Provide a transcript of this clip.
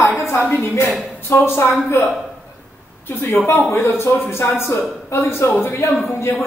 100个产品里面抽3个，就是有范围的抽取3次，那这个时候我这个样本空间会。